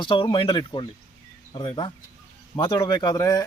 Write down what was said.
First ಅವರು ಮೈಂಡಲ್ಲಿ ಇಟ್ಕೊಳ್ಳಿ, ಅರ್ಥ ಆಯ್ತಾ? ಮಾತಾಡಬೇಕಾದ್ರೆ.